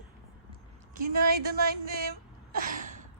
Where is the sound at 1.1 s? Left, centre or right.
Right.